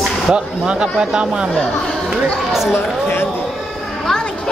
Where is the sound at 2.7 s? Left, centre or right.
Left.